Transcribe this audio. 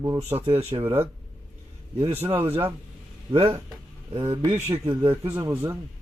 Bunu SATA'ya çeviren yenisini alacağım ve bir şekilde kızımızın.